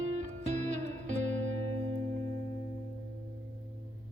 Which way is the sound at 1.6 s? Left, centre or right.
Right.